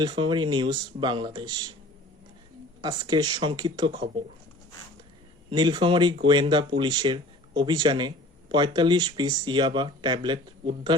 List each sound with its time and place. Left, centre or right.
0.0 s speech: centre
2.8 s speech: centre
5.5 s speech: centre